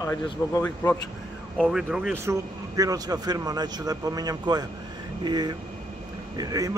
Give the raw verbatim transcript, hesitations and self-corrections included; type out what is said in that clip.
Ajde, zbog ovih ploča. Ovi drugi su pirotska firma, neću da je pominjem koja. I ima